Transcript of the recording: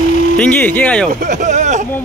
पिङ्की के खायौ?